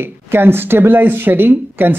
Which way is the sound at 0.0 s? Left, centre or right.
Right.